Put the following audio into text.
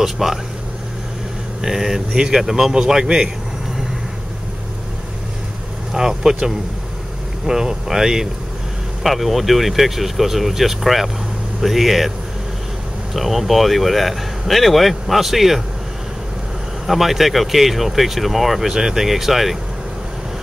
Spot. And he's got the mumbles like me. I'll put some, well, I probably won't do any pictures because it was just crap that he had. So I won't bother you with that. Anyway, I'll see you. I might take an occasional picture tomorrow if there's anything exciting.